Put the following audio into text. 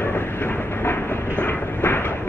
(no speech)